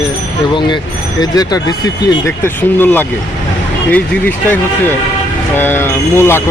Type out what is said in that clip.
এবং এই যে একটা ডিসিপ্লিন দেখতে সুন্দর লাগে, এই জিনিসটাই হচ্ছে মূল আকর্ষণ।